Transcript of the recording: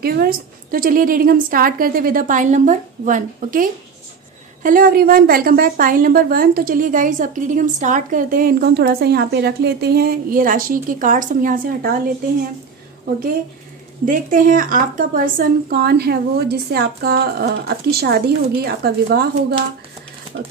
Viewers, तो चलिए reading हम स्टार्ट करते हैं with the pile number 1। Okay, hello everyone, welcome back pile number 1। तो चलिए गाइस आपकी रीडिंग हम स्टार्ट करते हैं। इनको हम थोड़ा सा यहाँ पे रख लेते हैं, ये राशि के कार्ड्स हम यहाँ से हटा लेते हैं। ओके, देखते हैं आपका पर्सन कौन है वो जिससे आपकी शादी होगी, आपका विवाह होगा।